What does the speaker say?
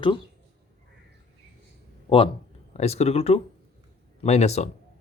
To 1, I square equal to -1.